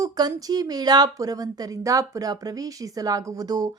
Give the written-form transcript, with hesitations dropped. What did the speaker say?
ಕಂಚಿ ಮೇಳ ಪುರವಂತರಿಂದ ಪುರ ಪ್ರವೇಶಿಸಲಾಗುವುದು.